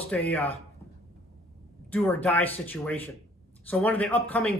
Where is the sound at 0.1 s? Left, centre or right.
Centre.